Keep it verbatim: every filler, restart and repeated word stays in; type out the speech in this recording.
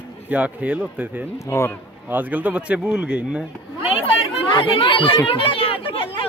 क्या खेल होते थे। और आजकल तो बच्चे भूल गए इन्हें। नहीं।